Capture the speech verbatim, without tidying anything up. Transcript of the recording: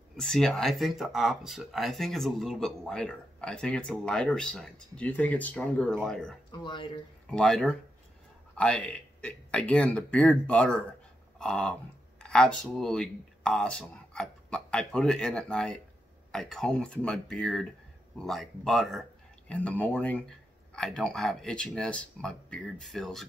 See, I think the opposite. I think it's a little bit lighter. I think it's a lighter scent. Do you think it's stronger or lighter? Lighter. Lighter? I, again, the beard butter, um, absolutely awesome. I, I put it in at night. I comb through my beard like butter. In the morning, I don't have itchiness. My beard feels